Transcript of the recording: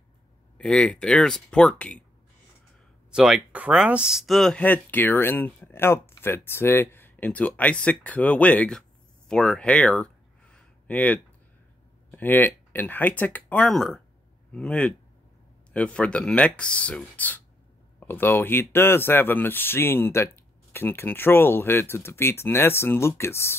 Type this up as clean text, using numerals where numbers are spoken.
Hey, there's Porky. So I crossed the headgear and outfit into Isaac wig for hair and high-tech armor for the mech suit. Although he does have a machine that can control it to defeat Ness and Lucas.